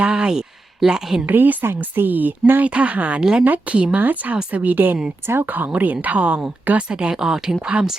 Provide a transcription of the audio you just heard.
ได้ และเฮนรี่แซงซี นายทหารและนักขี่ม้าชาวสวีเดน เจ้าของเหรียญทอง ก็แสดงออกถึงความ